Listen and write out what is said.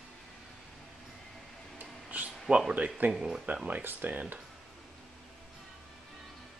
Just what were they thinking with that mic stand?